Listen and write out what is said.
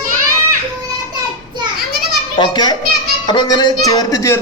Okay, അപ്പൊ ഇങ്ങനെ ചേർത്ത് ചേർത്ത്.